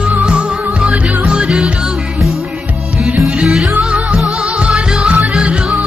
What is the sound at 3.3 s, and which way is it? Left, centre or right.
Music, centre.